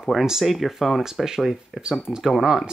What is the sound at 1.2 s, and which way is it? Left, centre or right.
Speech, centre.